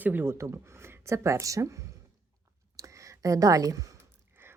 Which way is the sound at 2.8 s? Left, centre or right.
Right.